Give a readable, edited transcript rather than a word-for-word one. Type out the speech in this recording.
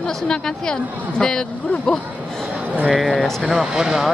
Una canción del grupo. Es que no me acuerdo ahora.